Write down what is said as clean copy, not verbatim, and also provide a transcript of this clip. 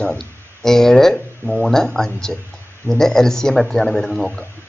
മതി. 7 3 5. ഇതിന്റെ LCM എത്രയാണ് വരുന്നത് നോക്കുക.